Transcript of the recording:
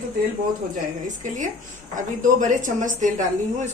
तो तेल बहुत हो जाएगा, इसके लिए अभी 2 बड़े चम्मच तेल डालनी हूँ।